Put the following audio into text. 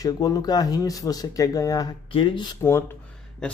Chegou no carrinho, se você quer ganhar aquele desconto, é